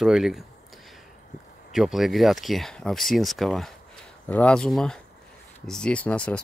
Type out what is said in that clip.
Строили теплые грядки овсинского разума. Здесь у нас растут.